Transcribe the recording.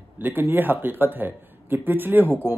लेकिन ये हकीकत है कि पिछली।